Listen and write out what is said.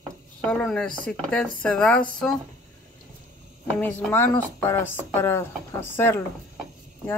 Solo necesité el sedazo y mis manos para hacerlo. Ya.